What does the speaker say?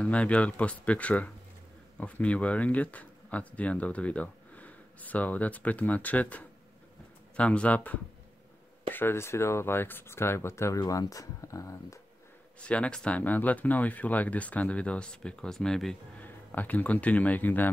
And maybe I will post a picture of me wearing it at the end of the video. So that's pretty much it. Thumbs up, share this video, like, subscribe, whatever you want, and see you next time. And let me know if you like this kind of videos, because maybe I can continue making them.